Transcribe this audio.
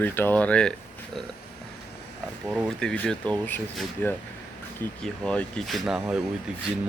টাওয়ারে। আর পরবর্তী ভিডিওতে অবশ্যই ফুদিয়া কি কি হয় কি কি না হয়, ওই দিক জিন।